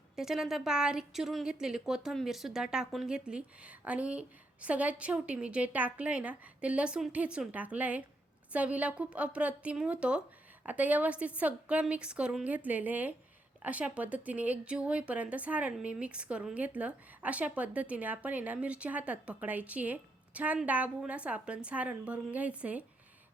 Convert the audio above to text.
त्याच्यानंतर बारीक चिरून घेतलेली कोथिंबीरसुद्धा टाकून घेतली आणि सगळ्यात शेवटी मी जे टाकलं आहे ना ते लसूण ठेचून टाकलं आहे. चवीला खूप अप्रतिम होतो. आता व्यवस्थित सगळं मिक्स करून घेतलेलं आहे. अशा पद्धतीने एक जीव होईपर्यंत सारण मी मिक्स करून घेतलं. अशा पद्धतीने आपण आहे ना मिरची हातात पकडायची आहे. छान दाबून असं आपण सारण भरून घ्यायचं आहे.